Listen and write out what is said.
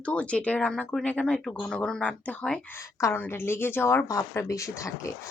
তো যেটাই রান্না করি না কেন একটু ঘন ঘন নাড়তে হয়, কারণ এটা লেগে যাওয়ার ভাবটা বেশি থাকে।